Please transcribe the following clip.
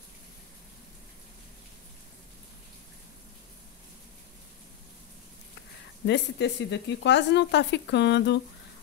Nesse tecido aqui quase não tá ficando.